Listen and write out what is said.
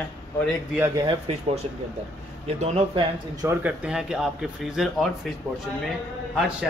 और एक दिया गया है फ्रिज पोर्शन के अंदर। ये दोनों फैंस इंश्योर करते हैं कि आपके फ्रीज़र और फ्रिज पोर्शन में हर।